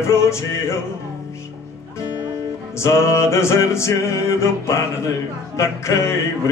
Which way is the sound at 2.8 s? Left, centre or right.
Left.